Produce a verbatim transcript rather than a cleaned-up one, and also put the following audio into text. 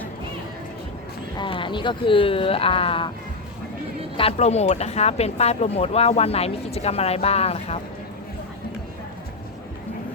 อ่านี่ก็คืออ่า การโปรโมทนะคะ เป็นป้ายโปรโมทว่าวันไหนมีกิจกรรมอะไรบ้างนะครับ